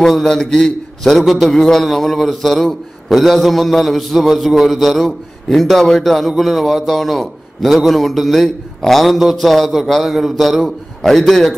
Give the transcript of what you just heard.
పొందడానికి సరికొత్త వ్యూహాలను అమలుపరుస్తారు. ప్రజా సంబంధాలను విస్తృతపరచుకోగలుగుతారు. ఇంటా బయట అనుకూలమైన వాతావరణం నెలకొని ఉంటుంది. ఆనందోత్సాహాలతో కాలం గడుపుతారు. అయితే.